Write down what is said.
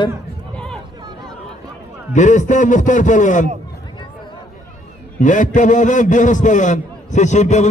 Geresdan Muxtor polvon. Yakkabog'dan Behruz polvon. Siz chempion.